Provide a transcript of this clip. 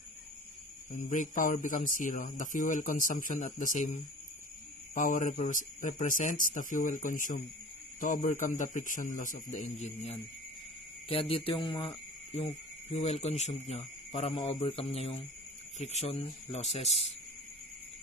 When brake power becomes zero, the fuel consumption at the same power represents the fuel consumed to overcome the friction loss of the engine. Yan. Kaya dito yung fuel consumed niya para ma-overcome niya yung friction losses.